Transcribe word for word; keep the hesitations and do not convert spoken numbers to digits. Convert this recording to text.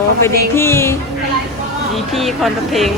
ไปดีที่ ดีที่คอนตะเพง.